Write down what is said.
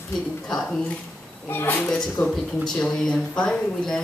Picking cotton, in New Mexico picking chili, and finally we